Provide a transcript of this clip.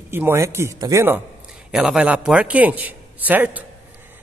E morre aqui, tá vendo, ó? Ela vai lá pro ar quente, certo?